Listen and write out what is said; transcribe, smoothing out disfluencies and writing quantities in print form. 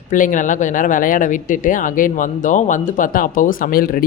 பிள்ளைங்களெல்லாம் கொஞ்ச நேரம் விளையாட விட்டுட்டு அகைன் வந்தோம். வந்து பார்த்தா அப்போவும் சமையல் ரெடி.